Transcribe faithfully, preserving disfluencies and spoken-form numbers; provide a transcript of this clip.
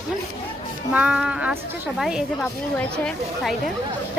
মা আসছে সবাই, এই যে বাবু রয়েছে সাইডে।